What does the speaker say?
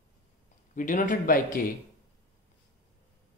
We denote it by K.